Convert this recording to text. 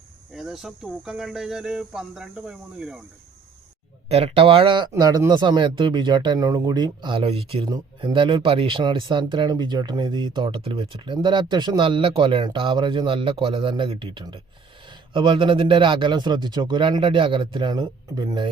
ഏകദേശം തൂക്കം കണ്ടു കഴിഞ്ഞാൽ 12-13 കിലോ ഉണ്ട്. ഇരട്ടവാഴ നടുന്ന സമയത്ത് ബിജുവേട്ടൻ എന്നോടും കൂടി ആലോചിച്ചിരുന്നു. എന്തായാലും ഒരു പരീക്ഷണാടിസ്ഥാനത്തിലാണ് ബിജുവേട്ടൻ ഇത് ഈ തോട്ടത്തിൽ വെച്ചിട്ടുള്ളത്. എന്തായാലും അത്യാവശ്യം നല്ല കൊലയാണ് കേട്ടോ. ആവറേജ് നല്ല കൊല തന്നെ കിട്ടിയിട്ടുണ്ട്. അതുപോലെ തന്നെ ഇതിന്റെ ഒരു അകലം ശ്രദ്ധിച്ചു നോക്കൂ, 2 അടി അകലത്തിലാണ് പിന്നെ.